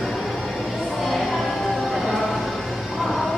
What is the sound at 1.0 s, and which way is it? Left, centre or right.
Music, centre.